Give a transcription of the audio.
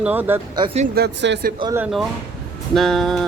No, that I think that says it all, ano, na.